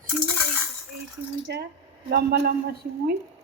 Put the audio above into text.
সিমুই, এই সিমুইটা লম্বা লম্বা সিমুই।